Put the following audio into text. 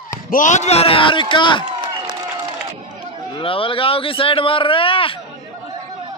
बहुत प्यारा यार विक्का, रवलगांव की साइड मार रहे।